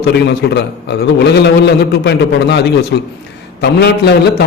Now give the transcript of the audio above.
வரைக்கும் நான் சொல்கிறேன். அதாவது உலக லெவலில் வந்து 2.0 படம் தான் அதிக வசூல். தமிழ்நாட்டு லெவலில்.